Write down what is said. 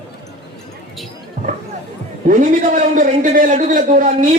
ఎనిమిదవ రౌండ్ 2000 అడుగుల దూరాన్ని.